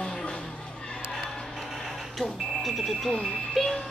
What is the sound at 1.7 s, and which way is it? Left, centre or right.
Smoke detector, centre.